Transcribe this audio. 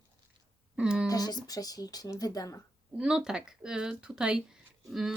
Też jest prześlicznie wydana. No tak, tutaj.